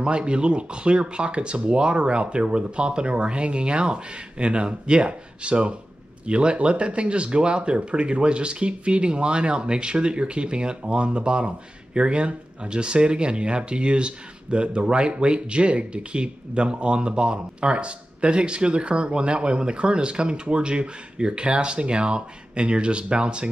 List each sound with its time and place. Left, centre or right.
0.0 s speech: right